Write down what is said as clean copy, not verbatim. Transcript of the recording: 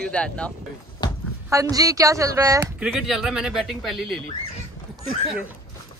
Do that now. हाँ जी, क्या चल रहा है? क्रिकेट चल रहा है, मैंने बैटिंग पहले ले ली।